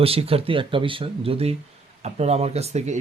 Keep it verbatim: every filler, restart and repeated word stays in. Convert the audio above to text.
শিক্ষার্থী, একটা বিষয়, যদি আপনারা আমার কাছ থেকে।